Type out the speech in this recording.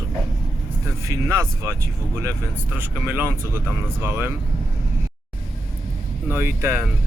ten film nazwać i w ogóle, więc troszkę myląco go tam nazwałem. No i ten.